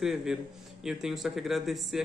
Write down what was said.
Inscreveram. E eu tenho só que agradecer.